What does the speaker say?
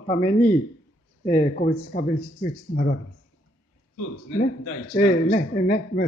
ために、個別株主通知となるわけです。そうですね。第一弾。ね。